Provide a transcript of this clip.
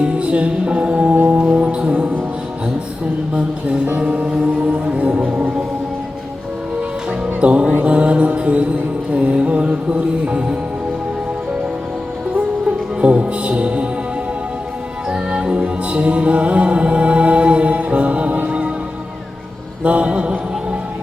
이제 모두 한숨만 되네요. 떠나는 그대 얼굴이 혹시 울진 않을까. 나.